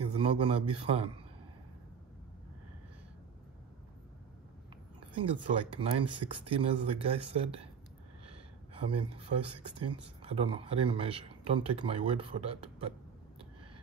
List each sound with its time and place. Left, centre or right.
0.3 s speech: centre
5.1 s speech: centre
8.3 s a sound: centre
10.2 s speech: centre